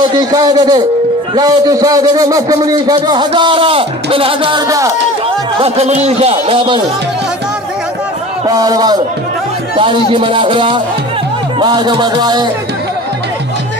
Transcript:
شاهد تي، لاهوتي شاهد تي مست منير شاهه جو 1000 بل 1000 رپيا مست منير شاهه مهرباني. پهلوان تاريخي ملاکڙو واهه جو مزو آهي.